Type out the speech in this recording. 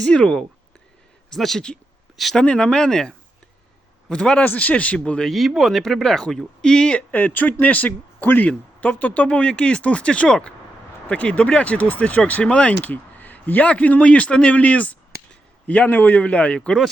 Зірував. Значить, штани на мене в два рази ширші були, їй-бо, не прибрехую. І чуть нижче колін. Тобто то був якийсь толстячок. Такий добрячий толстячок, ще й маленький. Як він в мої штани вліз, я не уявляю. Коротше,